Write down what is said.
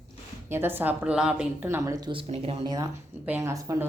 எதை சாப்பிட்லாம் அப்படின்ட்டு நம்மளே சூஸ் பண்ணிக்கிற வேண்டியதான். இப்போ எங்கள் ஹஸ்பண்ட்.